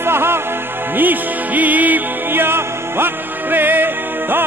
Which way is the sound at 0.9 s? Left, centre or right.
Right.